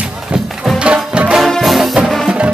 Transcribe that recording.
(no speech)